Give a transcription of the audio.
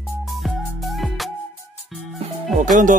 Oke, untuk